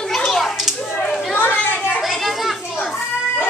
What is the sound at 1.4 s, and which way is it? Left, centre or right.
Children playing, left.